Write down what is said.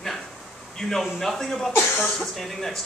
Now, you know nothing about the person standing next.